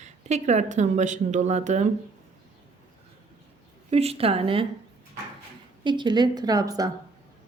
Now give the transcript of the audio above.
Tekrar tığın başını doladım. 3 tane ikili trabzan.